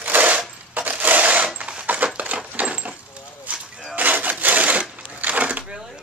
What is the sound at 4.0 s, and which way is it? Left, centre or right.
Wood, right.